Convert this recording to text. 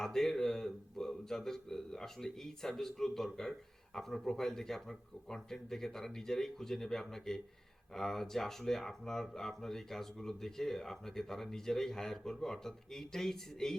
যাদের আসলে এই সার্ভিসগুলোর দরকার, আপনার প্রোফাইল দেখে, আপনার কন্টেন্ট দেখে তারা নিজেরাই খুঁজে নেবে আপনাকে, যে আসলে আপনার আপনার এই কাজগুলো দেখে আপনাকে তারা নিজেরাই হায়ার করবে। অর্থাৎ এই।